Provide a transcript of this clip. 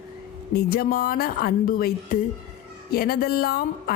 நிஜமான அன்பு வைத்து எனதெல்லாம்.